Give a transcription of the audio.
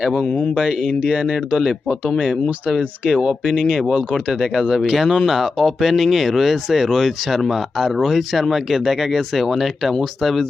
এবং মুম্বাই ইন্ডিয়ানের দলে প্রথমে মুস্তাফিজকে ওপেনিংয়ে বল করতে দেখা যাবে, কেননা ওপেনিংয়ে রয়েছে রোহিত শর্মা। আর রোহিত শর্মাকে দেখা গেছে অনেকটা মুস্তাফিজ।